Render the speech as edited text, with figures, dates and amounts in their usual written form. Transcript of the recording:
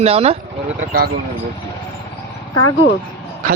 নাও না। ওর ভিতরে কাগজ ভর্তি। কাগজ।